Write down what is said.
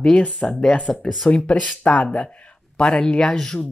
Cabeça dessa pessoa emprestada para lhe ajudar.